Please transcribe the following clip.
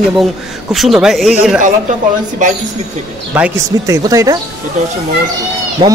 এবং খুব সুন্দর ভাই। এই কালারটা করাইছি বাইক স্মিথ থেকে। বাইক স্মিথ থেকে। কোথায় এটা? এটা হচ্ছে মোহাম্মদপুর।